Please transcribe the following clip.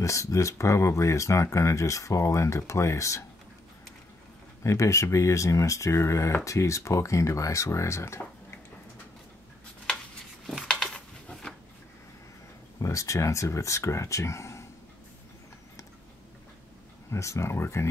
This probably is not going to just fall into place. Maybe I should be using Mr. T's poking device. Where is it? Less chance of it scratching. That's not working.